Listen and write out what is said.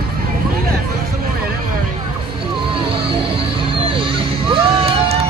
Three left, I got some more here, don't worry.